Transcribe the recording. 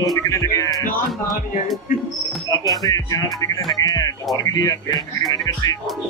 निकलने लगे हैं। अब यहाँ से निकलने लगे हैं लाहौर के लिए। अब यहाँ पे वीडियो एंड करते हैं।